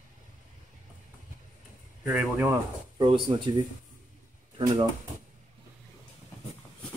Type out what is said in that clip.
Here, Abel, do you want to throw this on the TV? Turn it on.